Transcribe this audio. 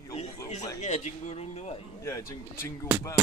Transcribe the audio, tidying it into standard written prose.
All the way. Is it? Yeah, jingle all the way. Yeah, jingle, jingle bell.